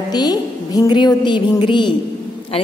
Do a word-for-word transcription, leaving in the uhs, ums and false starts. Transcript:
ती भिंगरी होती, भिंगरी. आणि.